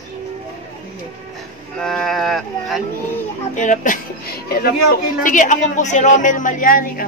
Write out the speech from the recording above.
Ano? Hirap, hirap po. Sige, okay lang. Sige, ako po si Romel Mallari.